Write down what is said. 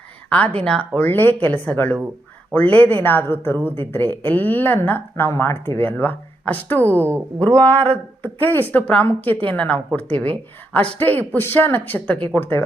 ಆ ದಿನ ಒಳ್ಳೆಯ ಕೆಲಸಗಳು, ಒಳ್ಳೆಯದೇನಾದರೂ ತರುವುದಿದ್ದರೆ ಎಲ್ಲನ್ನ ನಾವು ಮಾಡ್ತೀವಿ ಅಲ್ವಾ? ಅಷ್ಟು ಗುರುವಾರಕ್ಕೆ ಎಷ್ಟು ಪ್ರಾಮುಖ್ಯತೆಯನ್ನು ನಾವು ಕೊಡ್ತೀವಿ, ಅಷ್ಟೇ ಈ ಪುಷ್ಯ ನಕ್ಷತ್ರಕ್ಕೆ ಕೊಡ್ತೇವೆ.